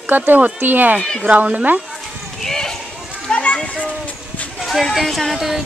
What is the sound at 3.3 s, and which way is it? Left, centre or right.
Children playing, left.